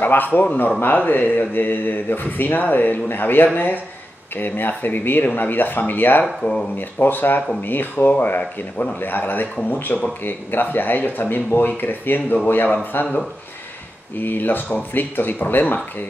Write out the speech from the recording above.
Trabajo normal de oficina, de lunes a viernes, que me hace vivir una vida familiar con mi esposa, con mi hijo, a quienes, bueno, les agradezco mucho porque gracias a ellos también voy creciendo, voy avanzando, y los conflictos y problemas que